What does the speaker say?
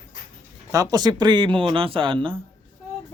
Tapos si Primo, nasaan na?